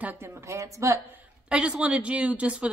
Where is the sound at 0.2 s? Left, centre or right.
Right.